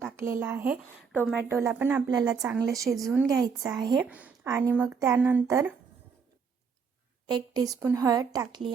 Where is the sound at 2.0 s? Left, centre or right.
Right.